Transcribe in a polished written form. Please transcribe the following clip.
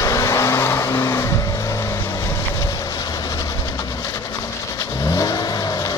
(no speech)